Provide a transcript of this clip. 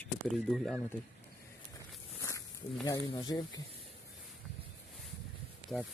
Перейду глянути. Поміняю наживки. Так.